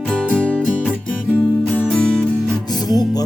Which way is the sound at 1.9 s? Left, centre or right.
Centre.